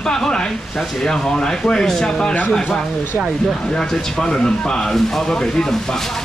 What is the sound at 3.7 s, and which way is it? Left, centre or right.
Speech, centre.